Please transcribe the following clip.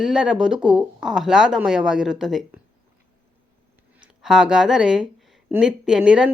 ಎಲ್ಲರ ಬದುಕು ಆಹ್ಲಾದಮಯವಾಗಿರುತ್ತದೆ. ಹಾಗಾದರೆ ನಿತ್ಯ.